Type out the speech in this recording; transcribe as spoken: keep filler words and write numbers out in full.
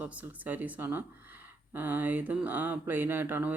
Soft silk സാരീസാണ്. ഇതും പ്ലെയിനായിട്ടാണ്.